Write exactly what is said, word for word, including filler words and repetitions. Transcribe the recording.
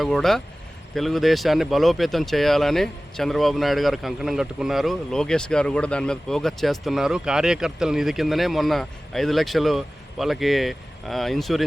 కూడా తెలుగుదేశాన్ని బలోపేతం చేయాలని చంద్రబాబు నాయుడు గారు కంకణం కట్టుకున్నారు. లోకేష్ గారు కూడా దాని మీద ఫోకస్ చేస్తున్నారు. కార్యకర్తల నిధి కిందనే మొన్న ఐదు లక్షలు వాళ్ళకి ఇన్సూరెన్స్.